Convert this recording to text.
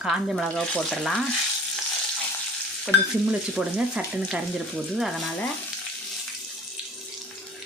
காஞ்ச மிளகாவை போட்டுடலாம். கொஞ்சம் சிம்மில் வச்சு போடுங்க, சட்டுன்னு கரிஞ்சிட போகுது. அதனால்.